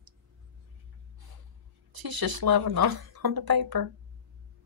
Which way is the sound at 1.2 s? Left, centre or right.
Right.